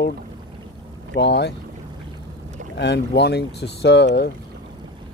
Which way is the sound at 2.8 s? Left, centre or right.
Left.